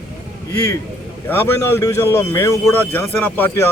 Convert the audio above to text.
ఈ 54 డివిజన్లో మేము కూడా జనసేన పార్టీ.